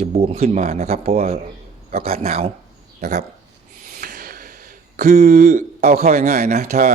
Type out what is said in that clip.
จะบวมขึ้นมานะครับ เพราะว่า อากาศหนาวนะครับ คือเอาเข้าง่ายๆนะถ้า